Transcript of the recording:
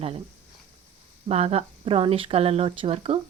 బాగా బ్రౌనిష్ కలర్లో వచ్చే వరకు.